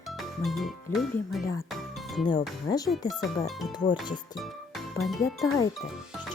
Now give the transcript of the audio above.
Мої любі малята, не обмежуйте себе у творчості. Пам'ятайте, що